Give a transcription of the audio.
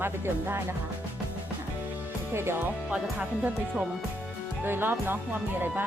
ารถไปเจิมได้นะคะ โอเคเดี๋ยวปอจะพาเพื่อนๆไปชม โดยรอบเนาะว่ามีอะไรบ้าง